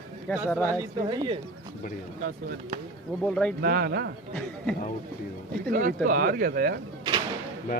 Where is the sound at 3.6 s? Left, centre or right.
Right.